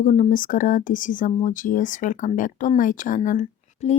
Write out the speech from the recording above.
ನಮಸ್ಕಾರ. This is Ammu GS. Welcome back to my channel. Please.